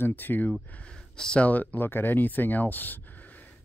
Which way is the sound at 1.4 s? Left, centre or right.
Left.